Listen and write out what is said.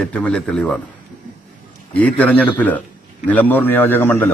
ഏറ്റവും വലിയ തെളിവാണ്. ഈ തെരഞ്ഞെടുപ്പിൽ നിലമ്പൂർ നിയോജക മണ്ഡലം.